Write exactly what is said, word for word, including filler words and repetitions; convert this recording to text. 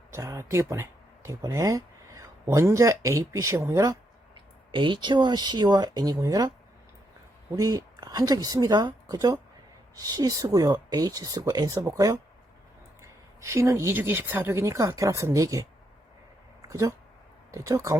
자, 디귿번에, 디귿번에 원자 A, B, C의 공유결합, H와 C와 N이 공유결합, 우리 한 적 있습니다. 그죠? C 쓰고요. H 쓰고 N 써볼까요? C는 이 주기 이십사 주기니까 결합선 네 개. 그죠? 됐죠?